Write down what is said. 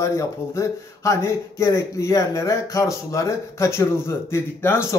yapıldı. Hani gerekli yerlere kar suları kaçırıldı dedikten sonra.